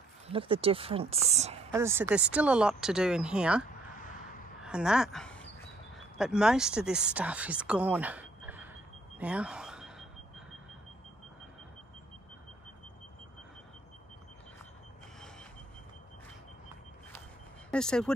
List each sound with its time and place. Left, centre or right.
0.3 s a woman's voice: centre
1.7 s speech: centre
4.6 s speech: centre
9.2 s a sound: centre
17.6 s speech: centre